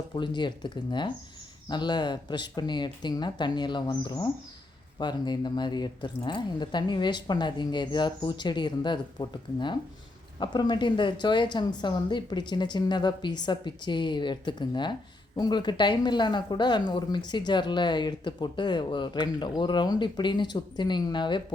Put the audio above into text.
புழிஞ்சி எடுத்துக்குங்க. நல்லா ப்ரெஷ் பண்ணி எடுத்திங்கன்னா தண்ணியெல்லாம் வந்துடும். பாருங்கள், இந்த மாதிரி எடுத்துருங்க. இந்த தண்ணி வேஸ்ட் பண்ணாதீங்க. ஏதாவது பூச்செடி இருந்தால் அதுக்கு போட்டுக்குங்க. அப்புறமேட்டு இந்த சோயா சங்க்ஸை வந்து இப்படி சின்ன சின்னதாக பீஸாக பிச்சு எடுத்துக்குங்க. உங்களுக்கு டைம் இல்லைன்னா கூட ஒரு மிக்சி ஜாரில் எடுத்து போட்டு ஒரு ரவுண்டு இப்படின்னு சுற்றினீங்கனாவே.